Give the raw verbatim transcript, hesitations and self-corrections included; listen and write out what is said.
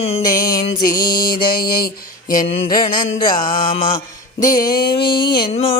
கண்டேன் சீதையை என்றனன் ராமா தேவி என்.